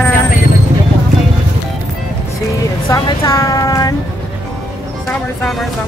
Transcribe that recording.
See, it's summertime. Summer, summer, summer.